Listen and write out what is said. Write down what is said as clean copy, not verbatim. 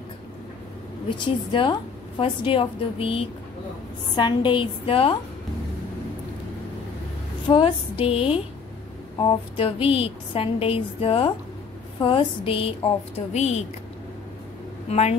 Which is the first day of the week? Sunday is the first day of the week. Sunday is the first day of the week.